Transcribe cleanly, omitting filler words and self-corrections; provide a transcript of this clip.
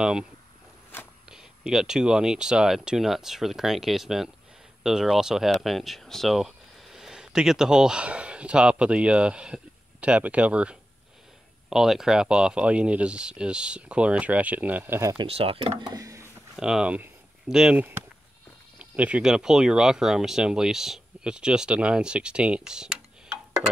You got two on each side, two nuts for the crankcase vent. Those are also half inch. So to get the whole top of the tappet cover, all that crap off, all you need is a quarter inch ratchet and a half inch socket. Then if you're going to pull your rocker arm assemblies, it's just a 9/16.